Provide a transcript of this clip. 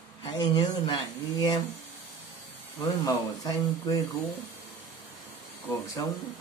Hãy nhớ lại đi em, với màu xanh quê cũ, cuộc sống.